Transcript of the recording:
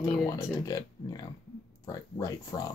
Wanted to get, you know, right from.